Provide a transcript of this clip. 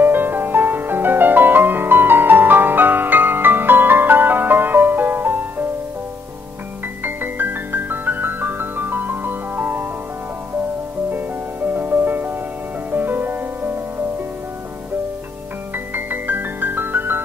(no speech)